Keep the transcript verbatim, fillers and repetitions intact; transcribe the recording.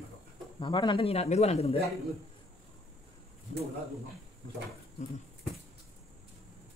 நான் பாட்டு நண்டு, நீ மெதுவாக நண்டு. ம்.